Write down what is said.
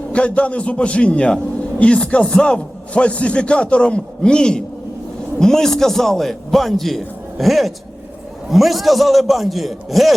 Кайдани зубожіння і сказав фальсифікаторам ні. Ми сказали банді геть! Ми сказали банді геть!